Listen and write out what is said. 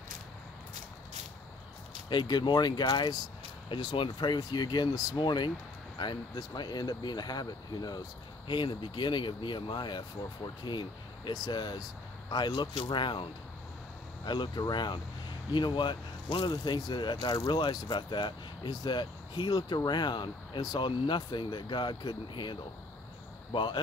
Hey, good morning, guys. I just wanted to pray with you again this morning. This might end up being a habit, who knows. Hey, in the beginning of Nehemiah 4:14, it says, I looked around. I looked around. You know what? One of the things that I realized about that is that he looked around and saw nothing that God couldn't handle. While